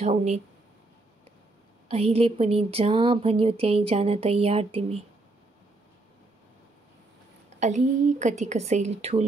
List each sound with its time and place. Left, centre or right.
0.0 s speech: right
1.9 s speech: right
7.4 s speech: right